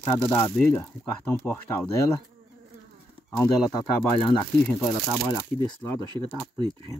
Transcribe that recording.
Entrada da abelha, o cartão postal dela. Onde ela tá trabalhando aqui, gente, ó, ela trabalha aqui desse lado, ó, chega a tá preto, gente.